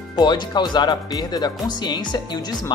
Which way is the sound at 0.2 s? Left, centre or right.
Centre.